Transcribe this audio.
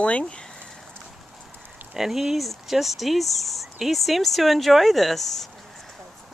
And he seems to enjoy this.